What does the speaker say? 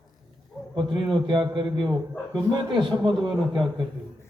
પત્નીનો ત્યાગ કરી દેવો, ગમે તે સંબંધ હોય એનો ત્યાગ કરી દેવો.